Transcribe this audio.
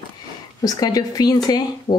उसका जो फिन्स है वो।